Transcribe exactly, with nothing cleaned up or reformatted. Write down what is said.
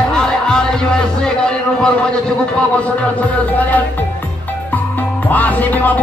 Are-are U S A kali ini rupa-rupanya cukup kokoh, saudara-saudara sekalian. Masih Bima.